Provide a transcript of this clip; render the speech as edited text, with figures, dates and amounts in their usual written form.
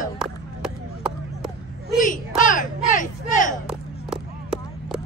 We are Knightsville!